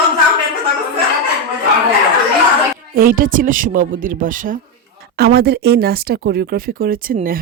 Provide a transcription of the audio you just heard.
এইটা ছিল সুমাবুদির বাসা। আমাদের এই নাচটা কোরিওগ্রাফি করেছেন নেহা।